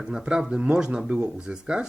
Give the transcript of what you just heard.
Tak naprawdę można było uzyskać.